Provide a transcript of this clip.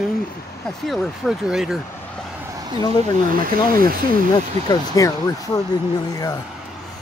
I see a refrigerator in the living room. I can only assume that's because they are refurbishing the